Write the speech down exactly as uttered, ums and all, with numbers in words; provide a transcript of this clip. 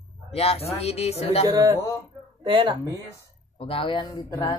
Ya, si Idi sudah. Bicara tena. Kamis. Pegawaian literan.